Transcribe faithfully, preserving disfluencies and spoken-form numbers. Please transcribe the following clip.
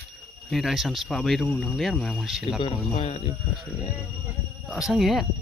Ni dai san spa bai rung nang liar ma ma silap ko ma. Asang ya.